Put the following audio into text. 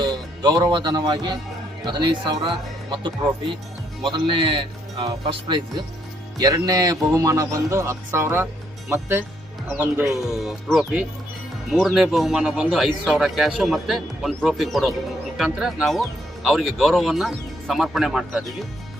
ಗೌರವಧನವಾಗಿ 15,000 ಮತ್ತು ಟ್ರೋಫಿ ಮೊದಲನೇ first prize. ಎರಡನೇ ಬಹುಮಾನ ಬಂದು 10,000 ಮತ್ತು ಒಂದು ಟ್ರೋಫಿ. ಮೂರನೇ ಬಹುಮಾನ ಬಂದು 5,000 ಕ್ಯಾಶು ಮತ್ತು ಒಂದು ಟ್ರೋಫಿ ಕೊಡೋದು ಮುಖಾಂತರ ನಾವು ಅವರಿಗೆ ಗೌರವವನ್ನು ಸಮರ್ಪಣೆ ಮಾಡ್ತಾ ಇದ್ದೀವಿ.